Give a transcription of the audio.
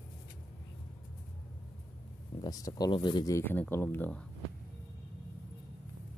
গাছটা কলমের, যে এখানে কলম দেওয়া।